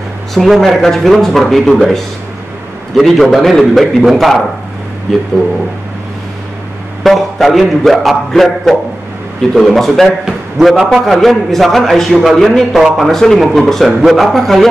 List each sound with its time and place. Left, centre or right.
0.3 s speech: centre
7.0 s a man's voice: centre